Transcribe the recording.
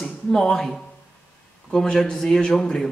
Morre, como já dizia João Grilo.